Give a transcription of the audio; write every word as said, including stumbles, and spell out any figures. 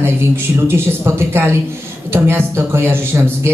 Najwięksi ludzie się spotykali. To miasto kojarzy się nam z